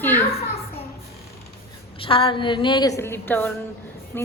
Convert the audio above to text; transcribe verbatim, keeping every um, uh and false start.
কি সারা নিয়ে গেছে লিফটটা।